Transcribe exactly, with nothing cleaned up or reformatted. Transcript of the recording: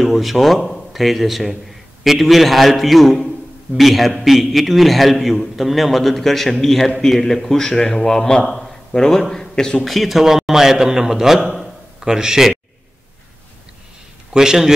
ઓછો થઈ જશે. It will help you be happy. It will help you, તમને મદદ કરશે, બી હેપી એટલે ખુશ રહેવામાં, બરોબર, કે સુખી થવામાં એ તમને મદદ કરશે. ક્વેશ્ચન.